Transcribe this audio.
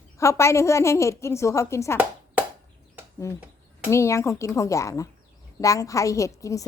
เข้าไปในเฮือนแห่งเห็ดกินสู่เขากินซ้ำมีหยังของกินของอยากนะ ดังไผเห็ดกิน